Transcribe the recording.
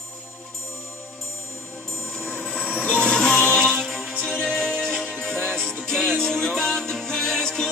Go hard today. The past is the past, you know.